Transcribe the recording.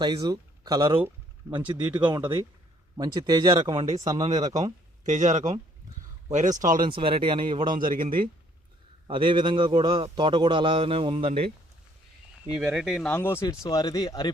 Size, colour మంచి ధీటుగా ఉంటుంది. మంచి తేజ రకం అండి, సన్నని రకం, తేజ రకం, virus tolerance variety అని ఇవ్వడం జరిగింది. అదేవిధంగా కూడా తోట కూడా అలానే ఉందండి. ఈ వెరైటీ నాంగో సీడ్స్ వారిది.